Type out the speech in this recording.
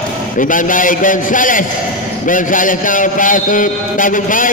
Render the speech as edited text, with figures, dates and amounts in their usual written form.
Rebound by Gonzalez. Gonzalez now pass to Tagumpay.